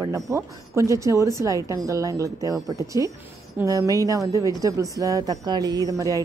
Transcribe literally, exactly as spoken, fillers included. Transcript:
பண்ணப்போ கொஞ்சம் சின்ன ஒரு சில ஐட்டங்கள்லாம் எங்களுக்கு தேவைப்பட்டுச்சு. மெயினாக வந்து வெஜிடபிள்ஸில் தக்காளி இது மாதிரி.